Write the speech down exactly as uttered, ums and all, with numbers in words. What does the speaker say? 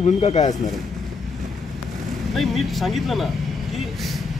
भूमिका काय असणार आहे? नाही, मी सांगितलं ना की.